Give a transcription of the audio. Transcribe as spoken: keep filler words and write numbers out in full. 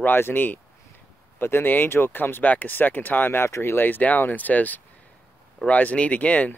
Arise and eat. But then the angel comes back a second time after he lays down and says, arise and eat again.